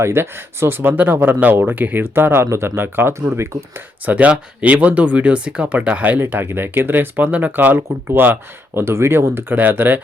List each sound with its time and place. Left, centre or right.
0.0 s speech: right
4.0 s speech: centre